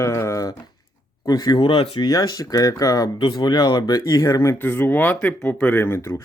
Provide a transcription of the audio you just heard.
Конфігурацію ящика, яка дозволяла би і герметизувати по периметру.